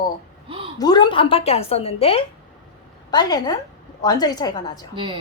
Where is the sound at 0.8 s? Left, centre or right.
Centre.